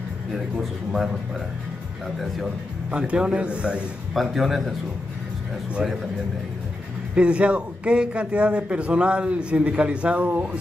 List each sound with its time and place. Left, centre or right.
0.6 s a man's voice: centre
2.9 s a man's voice: centre
4.1 s a man's voice: centre
7.2 s a man's voice: centre